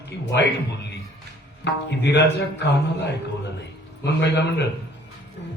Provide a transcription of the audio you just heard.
की वाईट बोलली की दिराच्या कानाला ऐकवलं नाही. मग महिला मंडळ.